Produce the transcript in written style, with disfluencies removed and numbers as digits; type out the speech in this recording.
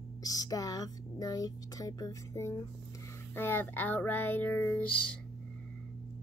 Staff knife type of thing. I have Outriders.